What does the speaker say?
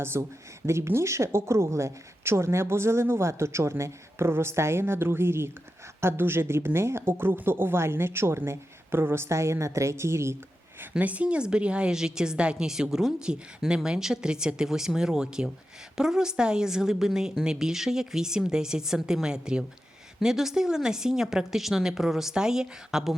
Дрібніше округле, чорне або зеленувато-чорне, проростає на другий рік, а дуже дрібне, округло-овальне чорне проростає на третій рік. Насіння зберігає життєздатність у ґрунті не менше 38 років. Проростає з глибини не більше як 8-10 см. Недостигле насіння практично не проростає або